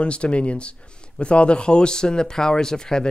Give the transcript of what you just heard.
Dominions, with all the hosts and the powers of heaven.